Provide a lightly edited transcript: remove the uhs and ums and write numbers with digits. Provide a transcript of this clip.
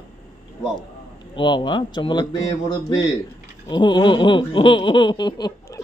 Wow. Wow, হ্যাঁ, চমৎকার। মুরব্বি মুরব্বি। ও ও ও ও ও।